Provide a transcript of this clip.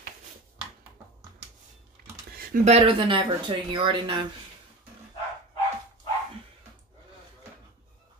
Better than ever, too. You already know.